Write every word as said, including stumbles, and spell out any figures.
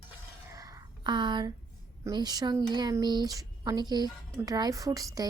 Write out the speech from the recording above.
আর এর সঙ্গে আমি অনেকে ড্রাই ফ্রুটস দেয়।